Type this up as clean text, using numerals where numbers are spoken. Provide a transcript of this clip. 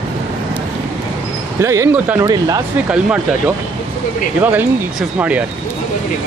ಇಲ್ಲ ಏನು ಗೊತ್ತಾ ನೋಡಿ, ಲಾಸ್ಟ್ ವೀಕ್ ಅಲ್ಲಿ ಮಾಡ್ತಾಯಿದ್ರು, ಇವಾಗ ಅಲ್ಲಿ ಈಗ ಶಿಫ್ಟ್ ಮಾಡ್ಯಾರ.